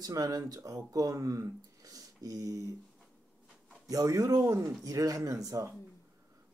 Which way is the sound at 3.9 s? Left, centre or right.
Right.